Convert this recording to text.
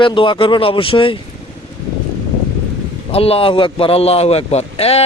দোয়া করবেন অবশ্যই। আল্লাহু আকবার, আল্লাহু আকবার।